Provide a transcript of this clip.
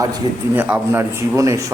আজকের দিনে আপনার জীবনে।